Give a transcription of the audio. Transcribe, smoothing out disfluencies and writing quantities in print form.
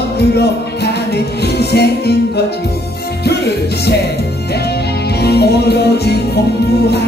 으로 가는 인생인 거지. 둘, 셋, 넷. 오로지 공부하.